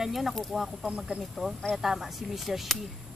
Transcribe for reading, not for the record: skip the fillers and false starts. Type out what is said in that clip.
Nyo, nakukuha ko pa magganito. Kaya tama si Mr. Shi.